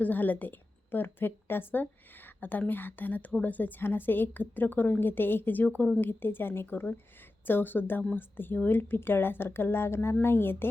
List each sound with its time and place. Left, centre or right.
0.0 s a woman's voice: left